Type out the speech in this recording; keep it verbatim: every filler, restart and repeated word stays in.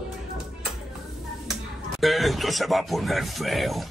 Esto se va a poner feo.